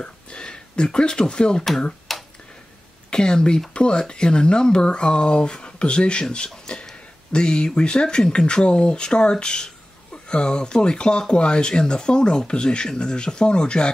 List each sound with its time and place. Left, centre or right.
0.0 s speech: left
2.1 s a sound: centre
3.1 s speech: left